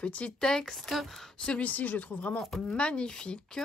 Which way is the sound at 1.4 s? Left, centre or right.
Left.